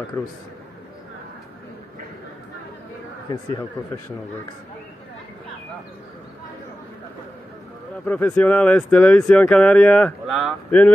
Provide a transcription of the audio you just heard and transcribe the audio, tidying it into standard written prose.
Cruz. You can see how professional works. Hola profesionales, Televisión Canaria. Hola.